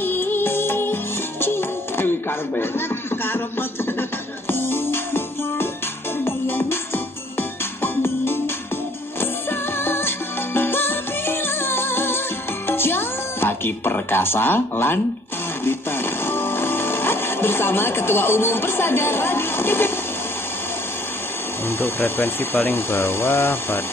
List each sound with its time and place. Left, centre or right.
0.0 s music: left
4.5 s music: left
16.3 s speech: left
21.6 s speech: left